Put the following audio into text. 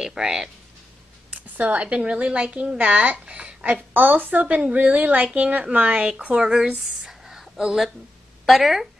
Favorite. So I've been really liking that. I've also been really liking my Korres lip butter.